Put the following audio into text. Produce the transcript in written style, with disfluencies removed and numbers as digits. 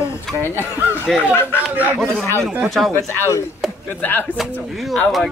Kayaknya. Coach belum minum, Coach aus. Coach aus. Coach aus. Iya, apa?